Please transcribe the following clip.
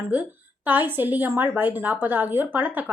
தாய் செல்லியம்மாள் வயது 40 ஆகியோர் பலத்த